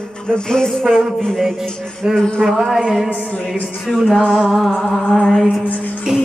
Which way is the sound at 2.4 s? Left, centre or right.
Centre.